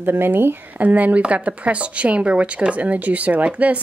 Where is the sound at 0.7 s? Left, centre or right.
Right.